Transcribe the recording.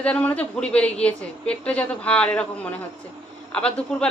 যেন মনে হচ্ছে ভুঁড়ি বেড়ে গিয়েছে, পেটটা যত ভার এরকম মনে হচ্ছে। আবার দুপুরবেলা।